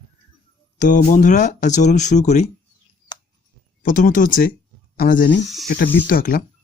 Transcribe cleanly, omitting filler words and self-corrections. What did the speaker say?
তো বন্ধুরা, চলুন শুরু করি। প্রথমত হচ্ছে আমরা জানি একটা বৃত্ত আঁকলাম।